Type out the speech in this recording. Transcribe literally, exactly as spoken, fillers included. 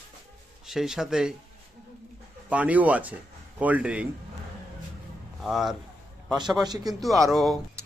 সেই সাথে পানিও আছে, কোল্ড ড্রিঙ্ক। আর পাশাপাশি কিন্তু আরও।